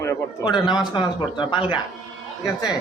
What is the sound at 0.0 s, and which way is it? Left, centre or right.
A man's voice, centre.